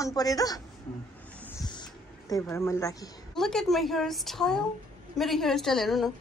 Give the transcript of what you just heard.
मन परेर त्यही भएर मैले राखेँ। Look at my hair style. मेरो हेयर स्टाइल हेर्नु न।